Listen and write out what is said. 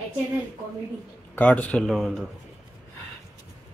Channel comedy. Cards खेल रहा हूँ।